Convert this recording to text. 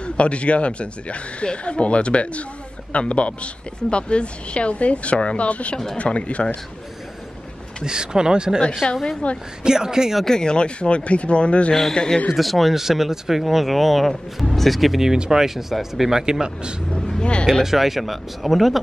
Oh, did you go home since, did you? Yeah. Bought loads of bits. And the bobs. Bits and bobs, there's Shelby's. Sorry, I'm barber shop there. Trying to get your face. This is quite nice, isn't it? Like Shelby's, like... Yeah, I get you. Like Peaky Blinders, yeah, I get you, because the sign's similar to Peaky Blinders. Oh. Is this giving you inspiration, Stace, to be making maps? Yeah. Illustration maps. I wonder when that